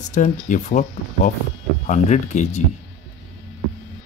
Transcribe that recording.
Constant effort of 100 kg.